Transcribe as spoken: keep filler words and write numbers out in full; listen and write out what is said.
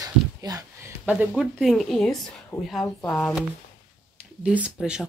Yeah, but the good thing is we have um, this pressure.